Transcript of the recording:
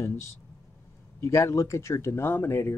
You got to look at your denominator.